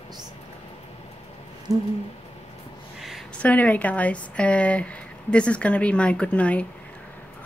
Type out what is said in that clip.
So anyway guys, this is going to be my good night.